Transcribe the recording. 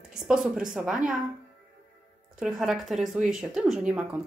Taki sposób rysowania, który charakteryzuje się tym, że nie ma